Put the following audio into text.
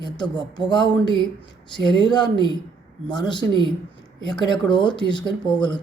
ఎంత గొప్పగా ఉండి శరీరాన్ని, మనసుని ఎక్కడెక్కడో తీసుకొని పోగలుగుతారు.